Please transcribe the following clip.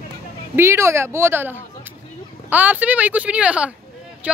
Beat हो गया, बहुत आला। आपसे भी भाई कुछ भी नहीं हुआ।